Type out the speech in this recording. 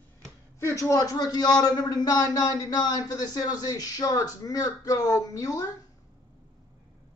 Future Watch rookie auto number to 999 for the San Jose Sharks, Mirco Mueller.